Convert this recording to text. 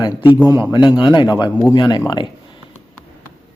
သီပေါမှာမနက်5နာရီနောက်ပိုင်းမိုးများနိုင်ပါတယ်။